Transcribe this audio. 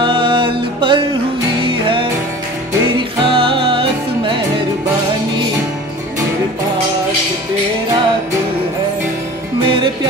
पर हुई है तेरी खास मेहरबानी, मेरे पास तेरा दिल है मेरे प्यार।